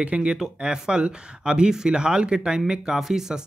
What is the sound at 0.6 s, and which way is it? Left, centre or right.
Speech, right.